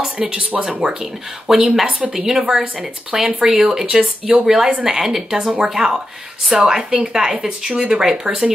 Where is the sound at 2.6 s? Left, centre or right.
Right; by 5.5 s centre.